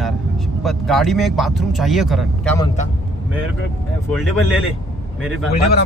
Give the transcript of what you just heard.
यार, शपथ, गाड़ी में एक बाथरूम चाहिए. करण, क्या म्हणता? मेरे को फोल्डेबल ले ले मेरे. फोल्डेबल.